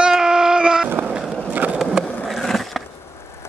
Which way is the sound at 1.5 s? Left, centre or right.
Right.